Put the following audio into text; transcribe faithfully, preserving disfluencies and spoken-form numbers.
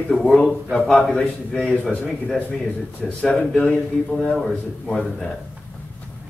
The world uh, population today is what? Somebody could ask me, is it uh, seven billion people now, or is it more than that?